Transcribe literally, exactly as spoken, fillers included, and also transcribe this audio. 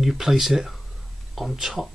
You place it on top.